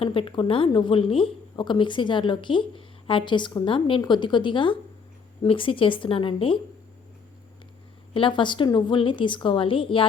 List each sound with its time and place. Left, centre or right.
0.0 s a woman's voice: left
8.1 s a woman's voice: left